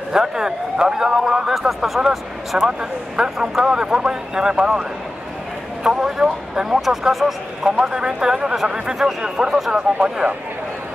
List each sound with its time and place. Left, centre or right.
0.1 s speech: centre
5.9 s speech: centre
7.8 s speech: centre